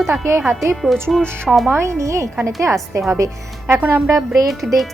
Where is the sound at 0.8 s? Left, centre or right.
Centre.